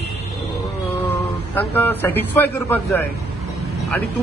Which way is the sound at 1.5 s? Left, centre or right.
Centre.